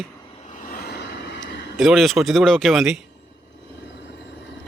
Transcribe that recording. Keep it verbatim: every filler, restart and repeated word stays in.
ఇది కూడా చూసుకోవచ్చు. ఇది కూడా ఓకే ఉంది.